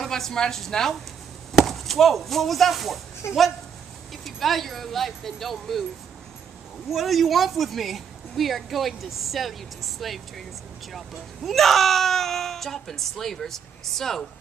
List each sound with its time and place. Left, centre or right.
0.0 s a woman's voice: centre
3.2 s speech: left
4.1 s speech: centre
6.9 s speech: centre